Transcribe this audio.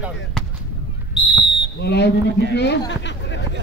बल आउट हुन पुग्यो।